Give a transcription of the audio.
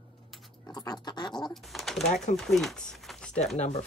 So that completes step number